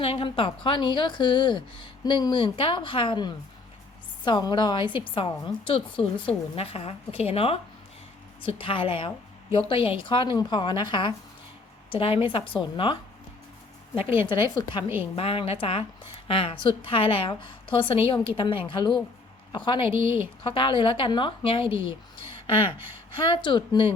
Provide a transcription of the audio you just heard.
นั้นคำตอบข้อนี้ก็คือ 19,212.00 นะคะ โอเคเนาะ สุดท้ายแล้ว ยกตัวอย่างอีกข้อหนึ่งพอนะคะ จะได้ไม่สับสนเนาะ นักเรียนจะได้ฝึกทำเองบ้างนะจ๊ะ สุดท้ายแล้ว ทศนิยมกี่ตำแหน่งคะลูก เอาข้อไหนดี ข้อ 9 เลยแล้วกันเนาะ ง่ายดี 5.1